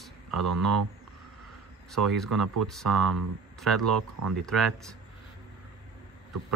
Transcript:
I don't know. So he's gonna put some threadlock on the threads to